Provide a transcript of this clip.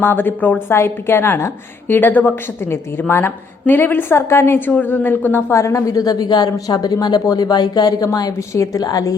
പരമാവധി പ്രോത്സാഹിപ്പിക്കാനാണ് ഇടതുപക്ഷത്തിന്റെ തീരുമാനം. നിലവിൽ സർക്കാരിനെ ചൂഴ്ന്നു നിൽക്കുന്ന ഭരണവിരുദ്ധ വികാരം ശബരിമല പോലെ വൈകാരികമായ വിഷയത്തിൽ.